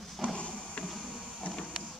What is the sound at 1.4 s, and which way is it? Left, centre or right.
Printer, left.